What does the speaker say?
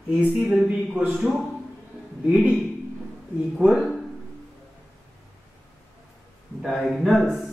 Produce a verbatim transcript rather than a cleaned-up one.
A C will be equals to B D, equal diagonals.